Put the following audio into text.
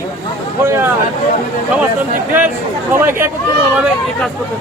সমাজতান্ত্রিক দেশ, সবাইকে একত্রিতভাবে এই কাজ করতে।